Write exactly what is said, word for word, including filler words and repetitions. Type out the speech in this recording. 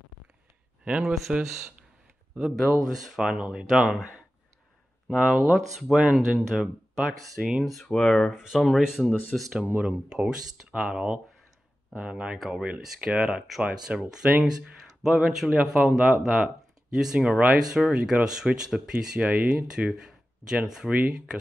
And with this, the build is finally done. Now lots went into back scenes where for some reason the system wouldn't post at all, and I got really scared. I tried several things, but eventually I found out that using a riser, you gotta switch the P C I E to Gen three, 'cause